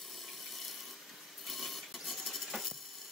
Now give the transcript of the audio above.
(no speech)